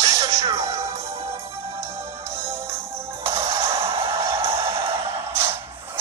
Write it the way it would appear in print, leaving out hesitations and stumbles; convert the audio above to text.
Pikachu.